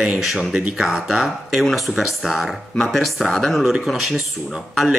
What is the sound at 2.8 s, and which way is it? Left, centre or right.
Speech, centre.